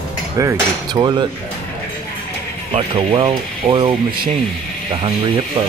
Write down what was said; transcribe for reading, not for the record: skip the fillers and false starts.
Very good toilet, like a well-oiled machine, the Hungry Hippo.